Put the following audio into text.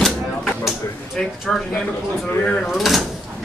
Take the charging handle, pull it to the rear and release.